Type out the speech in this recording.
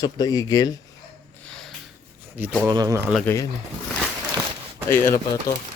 Of the Eagle. Dito ko lang nakalagay yan eh. Ay, ano pala to?